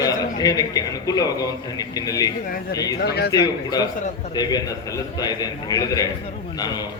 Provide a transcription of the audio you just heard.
ಅಧ್ಯಯನಕ್ಕೆ ಅನುಕೂಲವಾಗುವಂತಹ ನಿಟ್ಟಿನಲ್ಲಿ ಈ ಸಂಸ್ಥೆಯು ಕೂಡ ಸೇವೆಯನ್ನ ಸಲ್ಲಿಸ್ತಾ ಇದೆ ಅಂತ ಹೇಳಿದ್ರೆ ನಾನು.